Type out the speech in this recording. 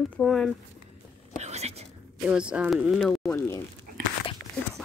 Form. Who was it? It was no one name.